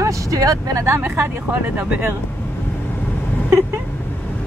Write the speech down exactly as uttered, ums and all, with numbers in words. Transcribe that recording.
כמה שטויות בן אדם אחד יכול לדבר.